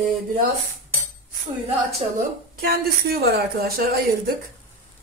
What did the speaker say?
Biraz suyla açalım. Kendi suyu var arkadaşlar, ayırdık.